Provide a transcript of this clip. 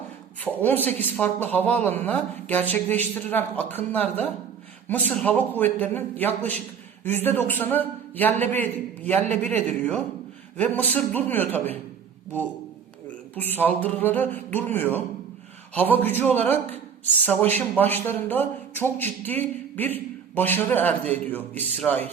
18 farklı havaalanına gerçekleştirilen akınlarda Mısır Hava Kuvvetleri'nin yaklaşık %90'ı yerle bir ediliyor ve Mısır durmuyor tabi. Bu saldırıları durmuyor. Hava gücü olarak savaşın başlarında çok ciddi bir başarı elde ediyor İsrail.